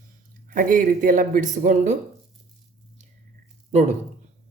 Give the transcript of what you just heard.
ಹಾಗೆ ಈ ರೀತಿ ಎಲ್ಲ ಬಿಡಿಸ್ಕೊಂಡು ನೋಡೋದು.